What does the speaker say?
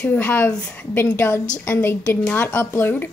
To have been duds and they did not upload.